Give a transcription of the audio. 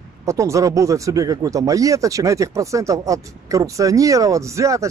Потом заработать себе какой-то маеточек на этих процентов от коррупционеров, от взяточников.